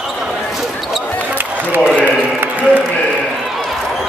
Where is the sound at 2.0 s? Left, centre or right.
Right.